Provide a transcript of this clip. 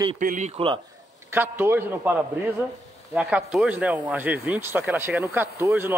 Película 14 no para-brisa. É a 14, né? Uma G20, só que ela chega no 14 no